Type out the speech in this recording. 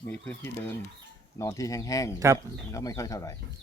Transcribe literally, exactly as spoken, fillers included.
มีพื้นที่เดินนอนที่แห้งๆ ครับ มันก็ไม่ค่อยเท่าไหร่